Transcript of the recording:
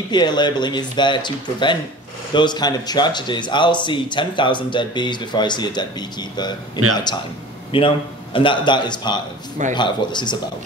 EPA labelling is there to prevent those kind of tragedies. I'll see 10,000 dead bees before I see a dead beekeeper in my time, you know? And that is part of what this is about.